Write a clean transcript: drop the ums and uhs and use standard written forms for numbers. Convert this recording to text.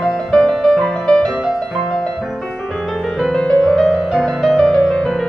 (no speech)